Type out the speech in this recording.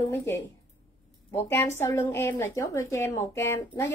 Mấy chị. Bộ cam sau lưng em là chốt đưa cho em màu cam. Nó.